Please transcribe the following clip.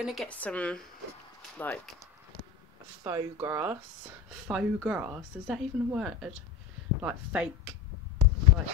Gonna get some like faux grass. Faux grass, is that even a word? Like fake, like.